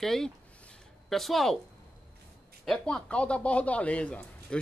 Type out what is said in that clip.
Ok? Pessoal, é com a calda bordaleza. Eu